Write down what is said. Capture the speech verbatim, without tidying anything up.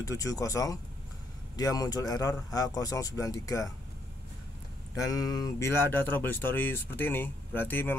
Tujuh nol dia muncul error H nol sembilan tiga. Dan bila ada trouble history seperti ini, berarti memang